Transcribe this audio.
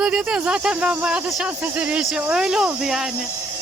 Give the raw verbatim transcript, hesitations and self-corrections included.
Diyordu ya zaten ben bu hayatı şans eseri yaşıyorum. Öyle oldu yani.